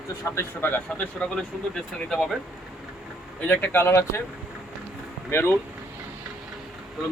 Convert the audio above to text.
2700 টাকা। 2700 টাকা হলে সুন্দর ড্রেসটা নিতে পারবেন। এই যে একটা কালার আছে মেরুন।